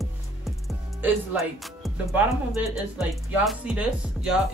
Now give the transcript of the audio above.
It's like the bottom of it is like, y'all see this? Y'all